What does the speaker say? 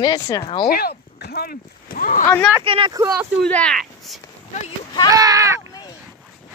Minutes now. Caleb, come. I'm not gonna crawl through that. No, you have to help me.